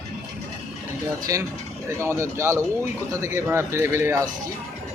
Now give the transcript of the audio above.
দেখতে পাচ্ছেন এরকম আমাদের জাল ওই কোথা থেকে আমরা ফেলে ফেলে আসছি।